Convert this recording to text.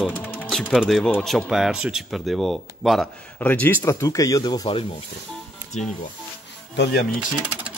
Ci perdevo, ci ho perso e ci perdevo. Guarda, registra tu che io devo fare il mostro. Tieni qua. Per gli amici.